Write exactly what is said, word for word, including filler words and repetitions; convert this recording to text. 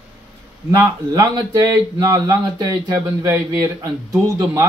Na lange tijd, na lange tijd hebben wij weer een dode markt.